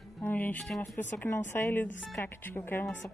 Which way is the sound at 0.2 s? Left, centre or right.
Left.